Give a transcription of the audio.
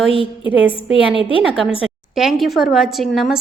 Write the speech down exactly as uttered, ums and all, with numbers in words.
ఈ రెసిపీ అనేది నా comments. Thank you for watching. నమస్తే.